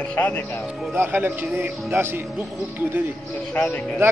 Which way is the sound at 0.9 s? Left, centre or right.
Right.